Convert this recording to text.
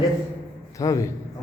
Tabii.